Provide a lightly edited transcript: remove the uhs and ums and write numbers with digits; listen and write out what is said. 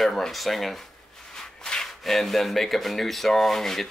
I'm singing, and then make up a new song and get